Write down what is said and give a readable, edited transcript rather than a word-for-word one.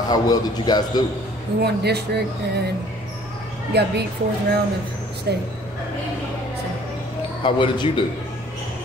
How well did you guys do? We won district and got beat fourth round of state. So. How well did you do?